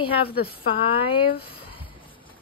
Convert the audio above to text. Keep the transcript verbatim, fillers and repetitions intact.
We have the five.